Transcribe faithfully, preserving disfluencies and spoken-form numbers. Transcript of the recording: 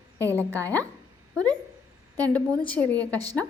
ഏലക്കായ, ഒരു രണ്ട് മൂന്ന് ചെറിയ കഷ്ണം.